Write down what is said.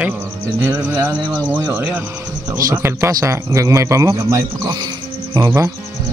Dinhi ra ani mga muyo riyan. Sa una. Sukad pa sa gagmay pa mo? Gamay pa ko. Mo ba?